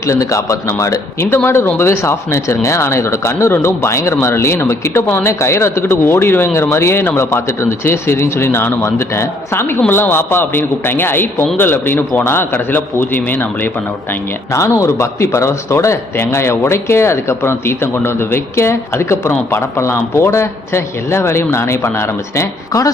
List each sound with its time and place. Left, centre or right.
0.0 s a man's voice: left
14.5 s speech: left